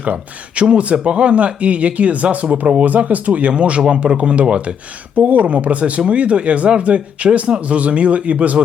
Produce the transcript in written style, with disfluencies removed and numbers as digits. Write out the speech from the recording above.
Чому це погано і які засоби правового захисту я можу вам порекомендувати? Поговоримо про це в цьому відео, як завжди, чесно, зрозуміло і без води.